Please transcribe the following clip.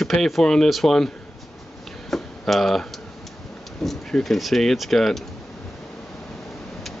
You pay for on this one. As you can see, it's got